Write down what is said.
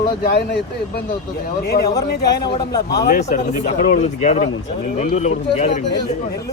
Join అయితే ఇబ్బంది అవుతుంది. నేను ఎవరిని జాయిన్ అవ్వడం లేదు, మా లేదు సార్, కొంచెం అక్కడ కూడా కొంచెం గ్యాదరింగ్ ఉంది సార్. నెల్లూరులో కూడా కొంచెం గ్యాదరింగ్ ఉంది. నెల్లూరు.